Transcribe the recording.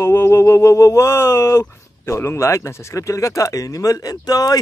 Wow. Tolong like dan subscribe channel kakak Animal and Toy.